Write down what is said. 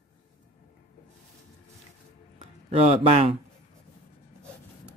Rồi bằng.